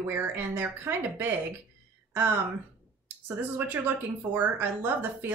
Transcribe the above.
And they're kind of big. So this is what you're looking for. I love the feel.